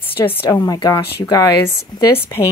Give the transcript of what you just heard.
It's just, oh my gosh, you guys, this paint.